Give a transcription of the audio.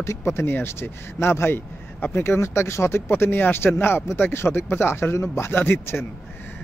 সঠিক পথে নিয়ে আসছি। না ভাই, আপনি কেন তাকে সঠিক পথে নিয়ে আসছেন না, আপনি তাকে সঠিক পথে আসার জন্য বাধা দিচ্ছেন।